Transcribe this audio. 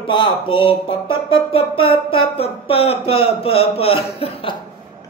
Papo, pa pa pa pa pa pa pa pa pa pa.